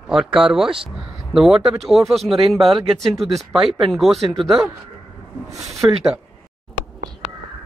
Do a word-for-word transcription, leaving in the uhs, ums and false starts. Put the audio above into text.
Or car wash. The water which overflows from the rain barrel gets into this pipe and goes into the filter.